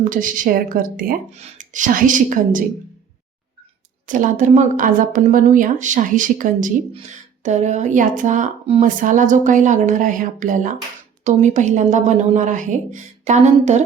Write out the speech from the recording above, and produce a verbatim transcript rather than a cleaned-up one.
तुमच्याशी शेअर करते आहे शाही शिकंजी. चला तर मग आज आपण बनवूया शाही शिकंजी. तर याचा मसाला जो काही लागणार आहे आपल्याला तो मी पहिल्यांदा बनवणार आहे. त्यानंतर.